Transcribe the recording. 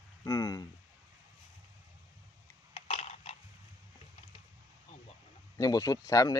ยังบ่สุดซ้ำเ